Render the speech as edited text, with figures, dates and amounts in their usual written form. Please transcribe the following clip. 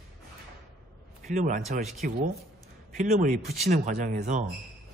필름을 안착을 시키고 필름을 붙이는 과정에서.